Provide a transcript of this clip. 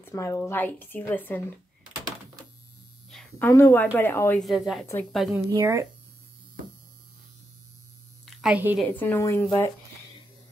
It's my life. See, listen. I don't know why, but it always does that. It's like buzzing. Hear it? I hate it. It's annoying, but.